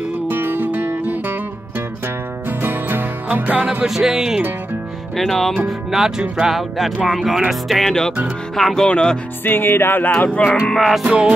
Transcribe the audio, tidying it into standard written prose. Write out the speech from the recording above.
I'm kind of ashamed and I'm not too proud. That's why I'm gonna stand up. I'm gonna sing it out loud from my soul.